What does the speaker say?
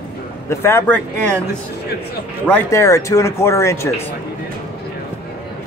The fabric ends right there at 2¼ inches.